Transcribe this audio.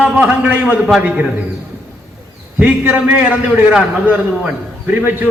பாகங்களையும் அது பாதிக்கிறது. சீக்கிரமே இறந்து விடுகிறான் மது அருந்துபவன். பிரிமெச்சூர்.